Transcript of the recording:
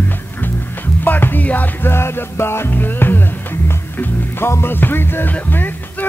But the hotter the battle, come sweeter the victory.